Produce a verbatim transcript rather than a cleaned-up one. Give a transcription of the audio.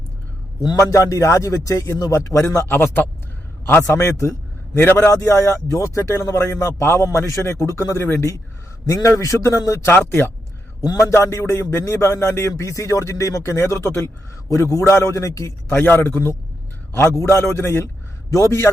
ഉമ്മൻചാണ്ടി രാജിവെച്ചേ എന്ന് വ- വരുന്ന അവസ്ഥ. ആ സമയത്ത് നിരപരാധിയായ ജോസ് തെറ്റയിൽ എന്ന് പറയുന്ന പാവം മനുഷ്യനെ കൊടുക്കുന്നതിന് വേണ്ടി നിങ്ങൾ വിശുദ്ധനെന്ന് ചാർത്തിയ ഉമ്മൻചാണ്ടിയുടെയും ബെന്നി ബെഹന്നാന്റെയും പി സി ജോർജിന്റെയും ഒക്കെ നേതൃത്വത്തിൽ ഒരു ഗൂഢാലോചനയ്ക്ക് തയ്യാറെടുക്കുന്നു. ആ ഗൂഢാലോചനയിൽ ജോബി.